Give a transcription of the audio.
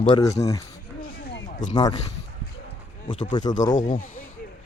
Березні знак "Уступити дорогу".